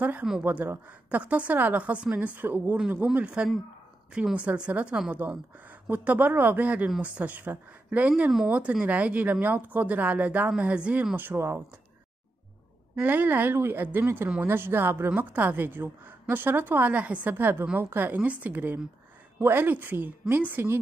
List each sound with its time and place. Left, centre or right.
0.0 s a woman's voice: centre
3.1 s a woman's voice: centre
11.1 s a woman's voice: right
13.0 s a woman's voice: right